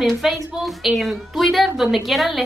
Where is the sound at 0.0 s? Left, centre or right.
Centre.